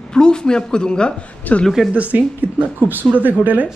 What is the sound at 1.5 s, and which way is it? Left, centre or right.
Speech, left.